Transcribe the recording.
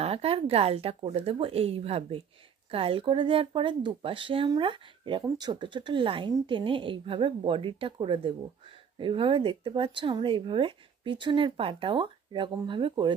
নাক আর গালটা করে দেব এইভাবে। গাল করে দেওয়ার পরে দুপাশে আমরা এরকম ছোট ছোট লাইন টেনে এইভাবে বডিটা করে দেব। এইভাবে দেখতে পাচ্ছ আমরা এইভাবে পিছনের পাটাও এরকমভাবে করে।